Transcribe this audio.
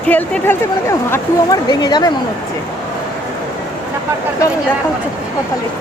ঠেলতে ঠেলতে মনে হচ্ছে হাঁটু আমার ভেঙে যাবে মনে হচ্ছে। চলো, দেখা হচ্ছে হাসপাতালে।